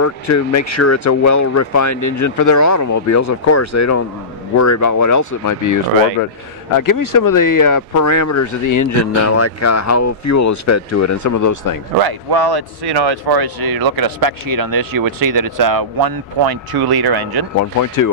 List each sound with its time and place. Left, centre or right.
0.0 s speech: left
12.0 s speech: right
17.6 s speech: left